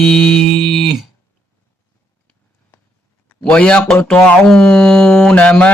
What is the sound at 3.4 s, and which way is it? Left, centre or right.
Speech, centre.